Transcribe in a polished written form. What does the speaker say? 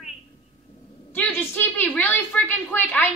Dude, just TP really freaking quick. I